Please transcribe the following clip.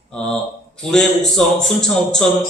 구례곡성, 순창옥천,